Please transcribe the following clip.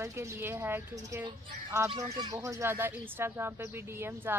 के लिए है, क्योंकि आप लोगों के बहुत ज़्यादा इंस्टाग्राम पे भी डीएम्स आ।